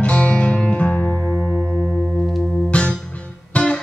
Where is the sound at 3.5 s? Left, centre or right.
Centre.